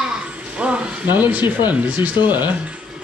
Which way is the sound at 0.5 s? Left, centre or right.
Right.